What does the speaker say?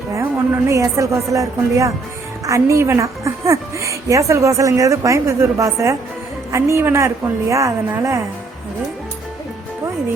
ஒன்று ஒன்று ஏசல் கோசலாக இருக்கும் இல்லையா, அன்னீவனாக. ஏசல் கோசலுங்கிறது கோயம்புத்தூர் பாஷை, அன்னீவனாக இருக்கும் இல்லையா, அதனால் அது. இப்போ இது.